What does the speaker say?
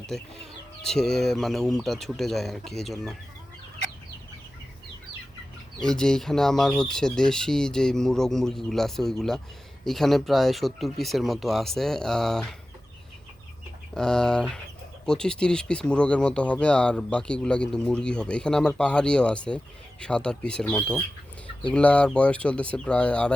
যাতে মানে উমটা ছুটে যায় আর কি, এই জন্য। এই যে এইখানে আমার হচ্ছে দেশি যে মুরগ মুরগিগুলো আছে ওইগুলা এখানে প্রায় 70 পিসের মতো আছে, 25-30 পিস মুরগের মতো হবে, আর বাকিগুলা কিন্তু মুরগি হবে। এখানে আমার পাহাড়িও আছে 7-8 পিসের মতো। এগুলার বয়স চলতেছে প্রায় 2.5।